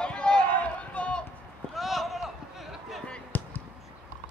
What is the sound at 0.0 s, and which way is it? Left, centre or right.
Run, centre.